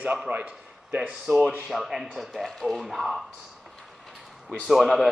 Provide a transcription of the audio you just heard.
Upright, their sword shall enter their own hearts. We saw another